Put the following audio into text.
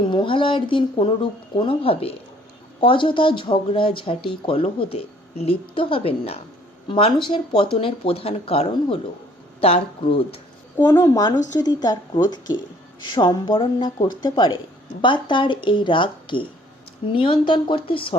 মহালয়ের দিন কোনোরূপ কোনোভাবে অযথা ঝগড়া ঝাঁটি কলহতে লিপ্ত হবেন না। মানুষের পতনের প্রধান কারণ হলো তার ক্রোধ। কোনো মানুষ যদি তার ক্রোধকে সম্বরণ না করতে পারে বা তার এই রাগকে নিয়ন্ত্রণ করতে।